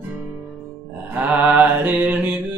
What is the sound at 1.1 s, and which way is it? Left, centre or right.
Mantra, centre.